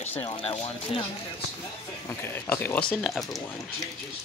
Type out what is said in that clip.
Sit on that one too. No. Okay. Okay, what's in the other one?